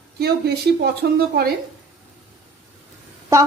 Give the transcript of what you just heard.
কেউ বেশি পছন্দ করেন।